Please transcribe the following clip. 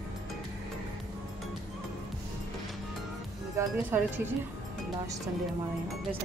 निकाल दिया सारी चीज़ें। लास्ट संडे हमारा यहाँ, अगले।